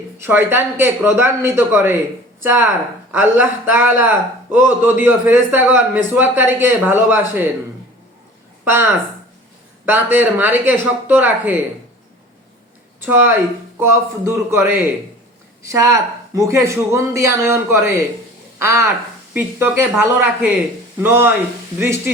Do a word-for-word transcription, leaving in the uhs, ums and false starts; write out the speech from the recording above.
শয়তানকে ক্রোধান্বিত করে। চার, আল্লাহ তাআলা ও তদীয় ফেরেশতাগণ মেসওয়াককারীকে ভালোবাসেন। পাঁচ, দাঁতের মাড়িকে শক্ত রাখে। ছয়, কফ দূর করে। সাত, মুখে সুগন্ধি আনয়ন করে। আট, পিত্তকে ভালো রাখে। নয়, দৃষ্টি।